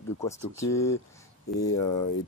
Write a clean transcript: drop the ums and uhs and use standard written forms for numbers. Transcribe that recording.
De quoi stocker et